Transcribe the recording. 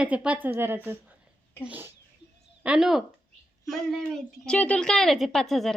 ते 5,000चं अनु. मला नाही माहिती. चिव, तुला काय आणायचे 5,000?